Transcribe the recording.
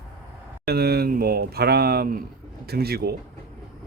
는 뭐 바람 등지고.